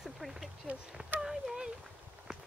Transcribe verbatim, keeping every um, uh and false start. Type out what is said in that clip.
Some pretty pictures. Oh, yay!